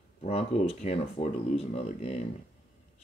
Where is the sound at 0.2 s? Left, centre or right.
Left.